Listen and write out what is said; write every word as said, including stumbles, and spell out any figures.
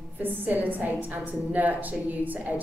facilitate and to nurture you to educate.